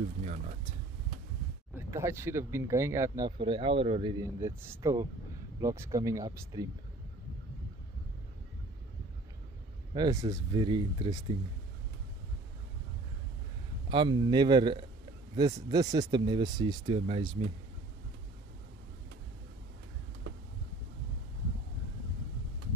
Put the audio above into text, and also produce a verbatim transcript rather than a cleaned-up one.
Me or not. The tide should have been going out now for an hour already, and it's still logs coming upstream. This is very interesting. I'm never, this, this system never ceases to amaze me.